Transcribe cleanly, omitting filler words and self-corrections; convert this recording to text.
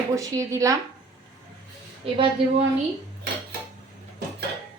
বসিয়ে দিলাম। এবার দেবো আমি।